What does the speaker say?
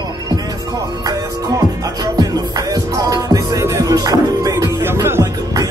NASCAR, fast car, I drive in a fast car. They say that I'm shy, baby, I look like a